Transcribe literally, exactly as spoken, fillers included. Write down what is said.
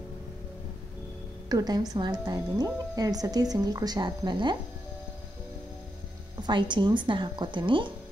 Two times ಮಾಡ್ತಾಯಿದ್ದೀನಿ. ಎರಡು ಸತಿ ಸಿಂಗಲ್ ಕ್ರೋಶೆ ಆದಮೇಲೆ ಫೈವ್ ಚೈನ್ಸ್ನ ಹಾಕ್ಕೋತೀನಿ.